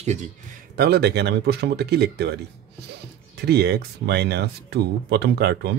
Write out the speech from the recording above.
KG. তাহলে দেখেন আমি প্রশ্ন মতো কী লিখতে পারি, 3x minus 2 প্রথম কার্টুন।